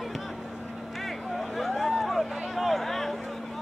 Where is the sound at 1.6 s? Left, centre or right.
Centre.